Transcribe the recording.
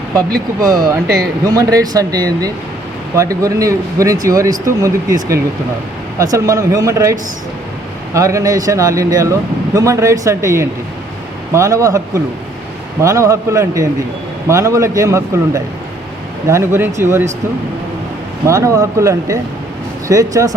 Public అంటే human rights అంటే ఏంది, వాటి గురించి వివరిస్తూ ముందుకు తీసుకెళ్తున్నారు. అసలు మనం human rights organisation all ఇండియాలో హ్యూమన్ రైట్స్ అంటే ఏంటి, మానవ హక్కులు అంటే ఏంది, మానవులకు ఏం హక్కులు ఉన్నాయి, దాని గురించి వివరిస్తూ, మానవ హక్కులు అంటే స్వేచ్ఛ.